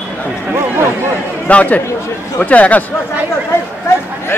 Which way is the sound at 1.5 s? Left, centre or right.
Left.